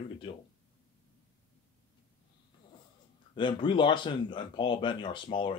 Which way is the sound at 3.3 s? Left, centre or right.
Centre.